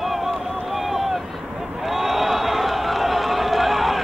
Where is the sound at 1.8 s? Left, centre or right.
Centre.